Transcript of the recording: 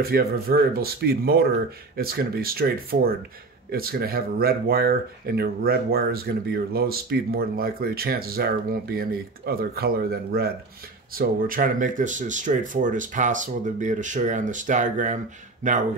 If you have a variable speed motor, it's going to be straightforward. It's going to have a red wire, and your red wire is going to be your low speed more than likely. Chances are it won't be any other color than red. So we're trying to make this as straightforward as possible to be able to show you on this diagram. Now we're